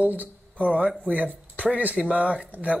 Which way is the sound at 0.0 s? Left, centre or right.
Right.